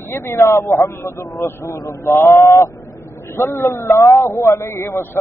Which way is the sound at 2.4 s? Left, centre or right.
Left.